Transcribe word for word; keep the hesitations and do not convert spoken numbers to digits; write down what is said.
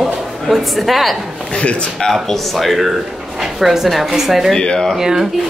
What's that? It's apple cider. Frozen apple cider? Yeah. Yeah.